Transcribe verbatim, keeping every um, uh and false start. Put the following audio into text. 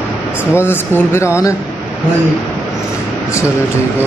सुबह से स्कूल फिर ऑन है? हाँ जी। चलो ठीक है।